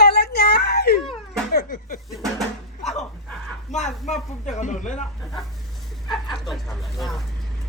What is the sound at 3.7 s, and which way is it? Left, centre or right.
A man's voice, left.